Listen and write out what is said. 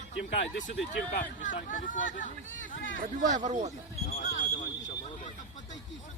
Тімка, йди сюди, Тімка, Мішанька, виходиш. Пробивай ворота. Давай, давай, давай, нічого, молодець.